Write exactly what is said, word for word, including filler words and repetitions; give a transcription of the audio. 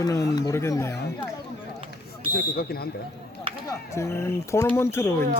모르겠네요. 있을 것 같긴 한데. 지금 토너먼트로 이제.